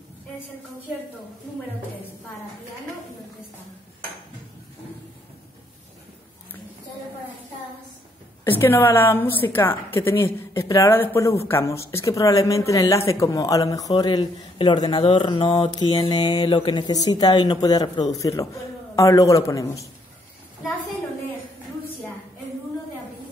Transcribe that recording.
Es el concierto número 3 para piano y orquesta. Solo para estas. Es que no va la música que tenéis. Espera, ahora después lo buscamos. Es que probablemente el enlace, como a lo mejor el ordenador no tiene lo que necesita y no puede reproducirlo. Ahora luego lo ponemos. Nace en Oneg, Rusia, el 1 de abril.